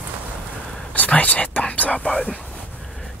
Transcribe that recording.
Smash that thumbs up button.